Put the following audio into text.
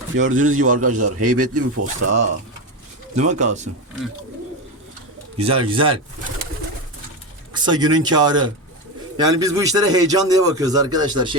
Gördüğünüz gibi arkadaşlar heybetli bir posta ha. Değil mi Kasım? Güzel güzel. Kısa günün kârı. Yani biz bu işlere heyecan diye bakıyoruz arkadaşlar.